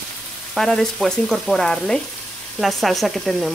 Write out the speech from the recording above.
para después incorporarle la salsa que tenemos.